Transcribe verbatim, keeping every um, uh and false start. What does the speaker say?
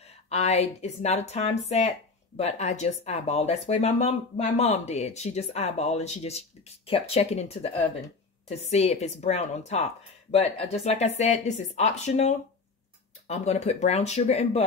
I, it's not a time set, but I just eyeball. That's the way my mom, my mom did. She just eyeballed and she just kept checking into the oven to see if it's brown on top. But, uh, just like I said, this is optional. I'm gonna put brown sugar and butter.